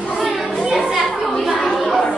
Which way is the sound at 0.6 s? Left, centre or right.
Centre.